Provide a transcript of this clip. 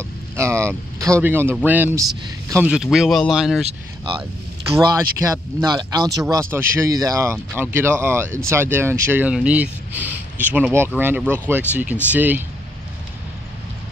Curbing on the rims, comes with wheel well liners, garage kept, not an ounce of rust. I'll show you that. I'll get inside there and show you underneath. Just want to walk around it real quick so you can see.